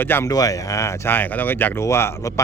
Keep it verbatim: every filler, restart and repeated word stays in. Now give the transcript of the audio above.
รถย่ำด้วยอ่าใช่ก็ต้องอยากดูว่ารถ